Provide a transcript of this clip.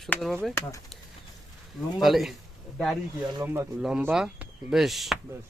সুন্দরভাবে। হ্যাঁ। লম্বা তাহলে দাড়ি কি আর লম্বা কি? লম্বা বেশ। বেশ।